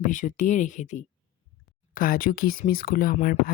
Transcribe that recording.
ভিতর দিয়ে রেখে দিই। কাজু কিশমিশগুলো আমার।